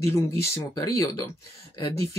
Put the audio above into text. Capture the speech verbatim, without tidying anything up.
Di lunghissimo periodo, eh,